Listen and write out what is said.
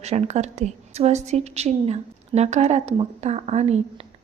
करते. स्वस्तिक चिन्ह नकारात्मकता आणि.